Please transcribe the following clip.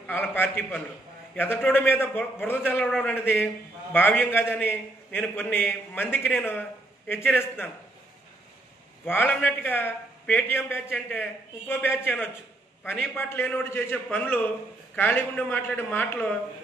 వాళ్ళ పార్టీ పనులు. ఎదటోడి మీద బురద చల్లడం అనేది భావ్యం కాదని నేను కొన్ని మందికి హెచ్చరిస్తున్నాను. వాళ్ళన్నట్టుగా పేటీఎం బ్యాచ్ అంటే ఇంకో బ్యాచ్ అనొచ్చు. పని పాట లేనోడు చేసే పనులు, ఖాళీగుండి మాట్లాడే మాటలు.